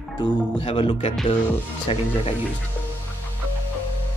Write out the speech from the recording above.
to have a look at the settings that I used.